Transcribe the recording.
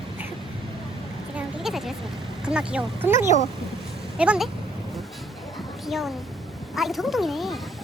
지금 휴게소에 들렸습니다. 겁나 귀여워. 겁나 귀여워. 에반데? 귀여운. 아, 이거 저금통이네.